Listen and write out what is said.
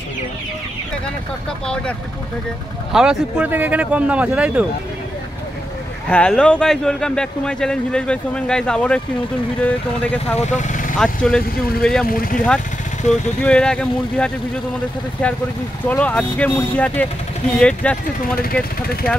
এখানে সস্তা পাওয়া যায় শিবপুর থেকে। হাওড়া শিবপুর থেকে এখানে কম দাম আছে, তাই তো? Hello guys, welcome back to my channel village by Somen. Guys, আবারও একটি নতুন ভিডিওতে তোমাদেরকে স্বাগত। আজ চলে এসেছি উলুবেড়িয়া মুরগির হাট। তো যদিও এর আগে মুরগির হাটের ভিডিও তোমাদের সাথে শেয়ার করেছি, চলো আজকে মুরগির হাটে কি রেট যাচ্ছে তোমাদেরকে সাথে শেয়ার।